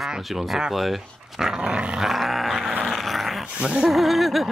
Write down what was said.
When she wants to play.